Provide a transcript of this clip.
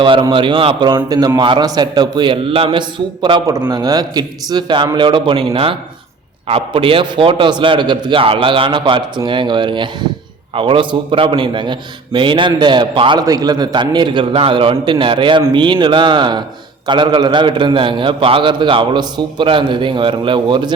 வர மாதிரியும், அப்புறம் வந்துட்டு இந்த மரம் செட்டப்பு எல்லாமே சூப்பராக போட்டிருந்தாங்க. கிட்ஸு ஃபேமிலியோடு போனீங்கன்னா அப்படியே ஃபோட்டோஸ்லாம் எடுக்கிறதுக்கு அழகான பார்ட்ஸுங்க. இங்கே பாருங்க, அவ்வளோ சூப்பராக பண்ணியிருந்தாங்க. மெயினாக இந்த பாலத்துக்கு கீழே இந்த தண்ணி இருக்கிறது தான். அதில் வந்துட்டு நிறையா மீனுலாம் கலர் கலராக விட்டுருந்தாங்க. பார்க்கறதுக்கு அவ்வளோ சூப்பராக இருந்தது. இங்கே பாருங்களேன்.